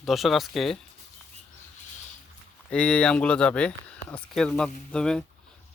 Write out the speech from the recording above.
দর্শক, আজকে এই এই আমগুলো যাবে আজকের মাধ্যমে।